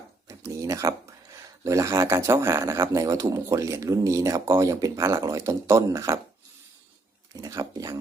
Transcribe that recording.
แบบนี้นะครับ โดยราคาการเช่าหานะครับ ในวัตถุมงคลเหรียญรุ่นนี้นะครับ ก็ยังเป็นพระหลักร้อยต้นๆนะครับ นี่นะครับยัง